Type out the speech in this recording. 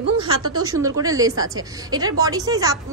এবং হাতাতেও সুন্দর করে লেস আছে। এটার বডি সাইজ।